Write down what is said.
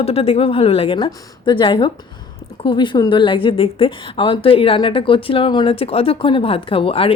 অতটা দেখবে ভালো লাগে না। তো যাই হোক, খুবই সুন্দর লাগছে দেখতে। আমার তো এই রান্নাটা করছিলাম, আমার মনে হচ্ছে কতক্ষণে ভাত খাবো। আর।